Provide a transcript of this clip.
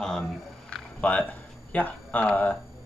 But yeah.